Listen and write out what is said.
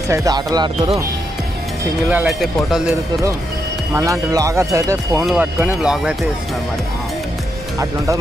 అయితే ఆటలు ఆడుతారు, సింగిల్ వాళ్ళు అయితే ఫోటోలు తిరుగుతారు, మనలాంటి బ్లాగర్స్ అయితే ఫోన్లు పట్టుకొని బ్లాగ్లు అయితే చేస్తున్నారు. మరి అట్లుంటుంది.